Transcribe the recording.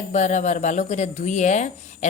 একবার আবার ভালো করে ধুয়ে।